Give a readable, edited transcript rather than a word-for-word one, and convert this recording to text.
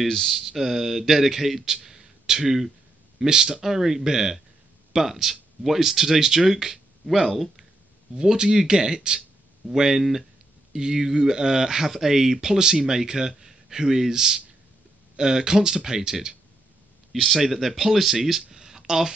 Is dedicated to Mr. Irate Bear. But what is today's joke? Well, what do you get when you have a policymaker who is constipated? You say that their policies are